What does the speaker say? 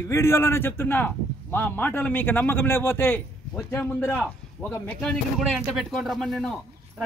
వీడియోలోనే చెప్తున్నా, మా మాటలు మీకు నమ్మకం లేకపోతే వచ్చే ముందర ఒక మెకానిక్ను కూడా ఎంట పెట్టుకొని రమ్మని నేను.